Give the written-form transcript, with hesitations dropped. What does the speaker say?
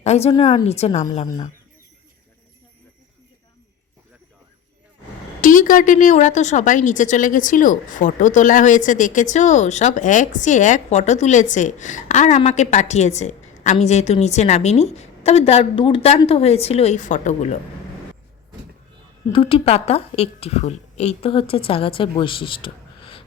তাই জন্য আর নিচে নামলাম না। টি গার্ডেনে ওরা তো সবাই নিচে চলে গেছিলো, ফটো তোলা হয়েছে দেখেছো, সব এক সে এক ফটো তুলেছে আর আমাকে পাঠিয়েছে। আমি যেহেতু নিচে নামিনি, তবে দুর্দান্ত হয়েছিল এই ফটোগুলো। দুটি পাতা একটি ফুল, এই তো হচ্ছে চা গাছের বৈশিষ্ট্য।